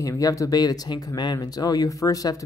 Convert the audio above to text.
You have to obey the Ten Commandments. Oh, you first have to